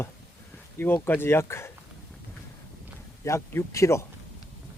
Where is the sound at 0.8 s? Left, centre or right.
Left.